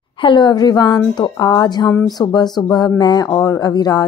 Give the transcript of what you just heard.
hello everyone, तो आज हम सुबह सुबह मैं और अविराज